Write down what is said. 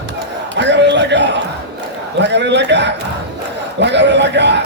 লাগা রে লাগা, লাগা রে লাগা, লাগা রে লাগা।